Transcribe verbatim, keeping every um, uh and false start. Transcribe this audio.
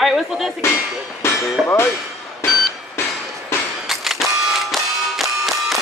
All right, whistle disc. Stand by.